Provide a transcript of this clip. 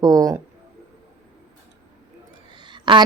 আর।